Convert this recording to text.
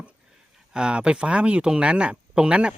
ไฟฟ้าไม่อยู่ตรงนั้นน่ะ ตรงนั้นน่ะ